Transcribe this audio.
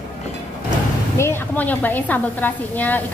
Ini aku mau nyobain sambal terasinya.